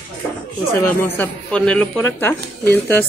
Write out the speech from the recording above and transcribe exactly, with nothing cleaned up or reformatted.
Entonces vamos a ponerlo por acá mientras.